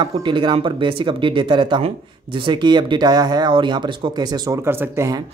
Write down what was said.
आपको टेलीग्राम पर basic update देता रहता हूं, जैसे कि अपडेट आया है और यहां पर इसको कैसे सोल्व कर सकते हैं।